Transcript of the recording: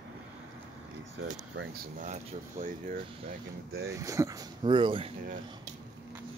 He said Frank Sinatra played here back in the day. Really? Yeah.